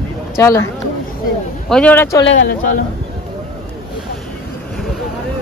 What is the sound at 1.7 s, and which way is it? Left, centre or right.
Speech, centre.